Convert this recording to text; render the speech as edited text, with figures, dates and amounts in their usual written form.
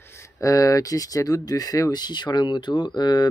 Qu'est-ce qu'il y a d'autre de fait aussi sur la moto?